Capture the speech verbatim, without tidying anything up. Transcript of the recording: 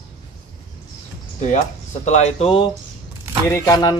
Itu ya. Setelah itu kiri kanan.